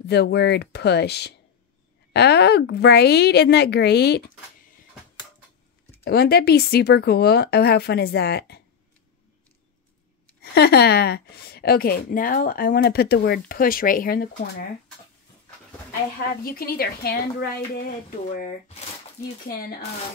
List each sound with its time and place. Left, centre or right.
0.0 s a woman's voice: left
6.0 s a woman's voice: left
10.4 s a woman's voice: left
16.4 s a woman's voice: left